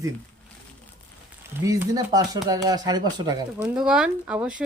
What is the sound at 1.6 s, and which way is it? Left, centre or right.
Speech, centre.